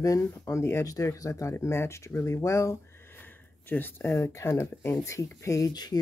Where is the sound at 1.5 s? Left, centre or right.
Left.